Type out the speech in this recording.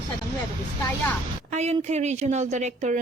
Ng Nueva Vizcaya. Ayon kay Regional Director.